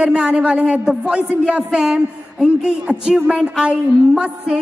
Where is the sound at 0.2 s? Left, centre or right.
Right.